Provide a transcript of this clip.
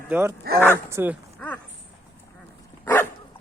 4, 6.